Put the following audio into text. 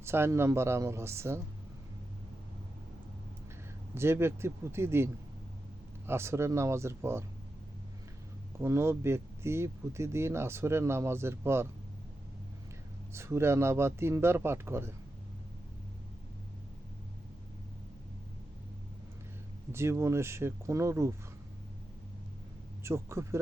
4 নম্বর আমল হচ্ছে, যে ব্যক্তি প্রতিদিন আসরের নামাজের পর, কোনো ব্যক্তি প্রতিদিন আসরের নামাজের পর সূরা নাবা তিনবার পাঠ করে, জীবনে সে কোনো রূপ চক্ষু।